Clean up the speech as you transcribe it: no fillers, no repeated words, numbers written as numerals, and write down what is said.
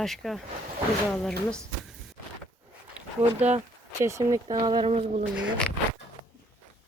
Başka buzağlarımız. Burada kesimlik danalarımız bulunuyor.